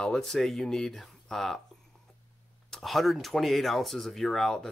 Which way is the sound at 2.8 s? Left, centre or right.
Centre.